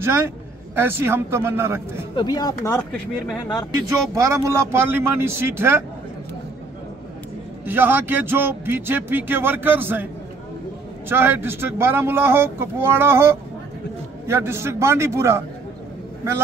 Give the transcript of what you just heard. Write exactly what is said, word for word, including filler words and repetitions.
जाएं, ऐसी हम तमन्ना रखते हैं। अभी आप नॉर्थ कश्मीर में हैं, नॉर्थ जो बारामूला पार्लिमानी सीट है, यहाँ के जो बीजेपी के वर्कर्स हैं, चाहे डिस्ट्रिक्ट बारामूला हो, कुपवाड़ा हो या डिस्ट्रिक्ट बांडीपुरा। मैं।